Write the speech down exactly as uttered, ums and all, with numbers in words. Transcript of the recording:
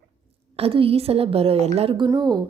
ಅದು ಈ ಸಲ ಬರೋ ಎಲ್ಲರಿಗೂ.